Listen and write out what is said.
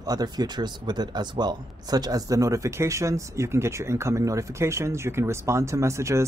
Other features with it as well, such as the notifications. You can get your incoming notifications, you can respond to messages.